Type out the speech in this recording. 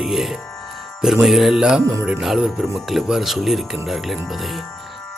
பெருமைகளெல்லாம் நம்முடைய நால்வர் பெருமக்கள் எவ்வாறு சொல்லியிருக்கின்றார்கள் என்பதை.